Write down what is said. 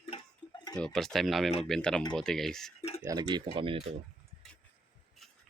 So first time namin magbenta ng bote, guys. Kaya nag-iipon kami nito.